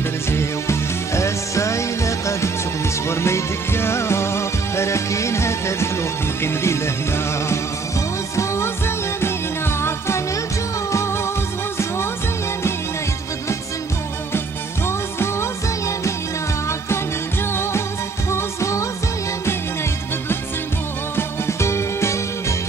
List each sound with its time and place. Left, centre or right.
0.3 s music: left
8.4 s music: left
18.3 s music: left
21.2 s music: left